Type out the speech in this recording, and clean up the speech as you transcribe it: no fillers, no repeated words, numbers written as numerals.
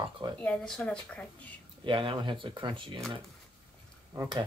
Chocolate. Yeah, this one has crunch. Yeah, and that one has a crunchy in it. Okay.